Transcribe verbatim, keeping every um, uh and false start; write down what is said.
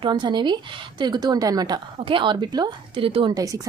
Electrons అనేవి తిరుగుతూ ఉంటాయి అనమాట. ఓకే, ఆర్బిట్లో తిరుగుతూ ఉంటాయి సిక్స్.